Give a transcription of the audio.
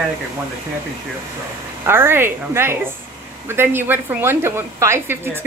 And won the championship. So. All right, nice. Cool. But then you went from 1 to 552.